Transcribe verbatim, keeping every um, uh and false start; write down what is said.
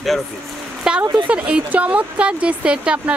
তেরো পিস। তেরো পিসের এই চমৎকার যে সেটটা আপনারা।